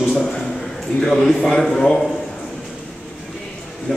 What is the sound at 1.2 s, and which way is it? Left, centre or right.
Speech, centre.